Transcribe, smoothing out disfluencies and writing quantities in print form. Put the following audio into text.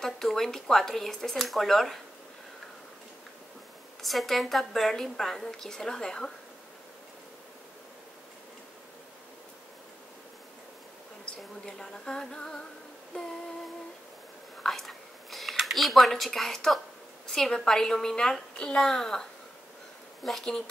Tattoo 24 y este es el color 70 Berlin Brand. Aquí se los dejo. Bueno, si algún día le da la gana de... Ahí está. Y bueno, chicas, esto sirve para iluminar la esquinita.